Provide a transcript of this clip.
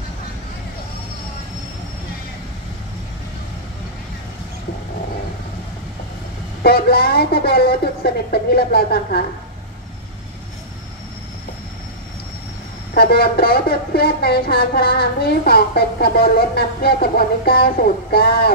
โปรดแล้วขบวนรถหยุดสนิทเป็นที่เรียบร้อยกันค่ะ ขบวนรถหยุดเทียบในชานชาลาทางที่2เป็นขบวนรถนำเที่ยวขบวนที่909